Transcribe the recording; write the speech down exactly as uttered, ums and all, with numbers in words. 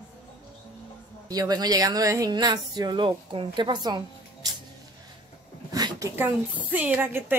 Yo vengo llegando del gimnasio, loco. ¿Qué pasó? Ay, qué cansera que te...